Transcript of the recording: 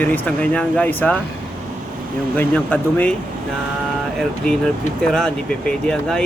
Ng ganyan guys ha. Yung ganyang kadumi na air cleaner filter ha, hindi pwede yan guys.